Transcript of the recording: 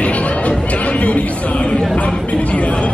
Dann würde ich sagen, ab mit dir.